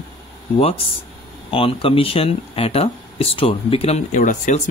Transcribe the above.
Works on commission at a store. Vikram एउटा sales.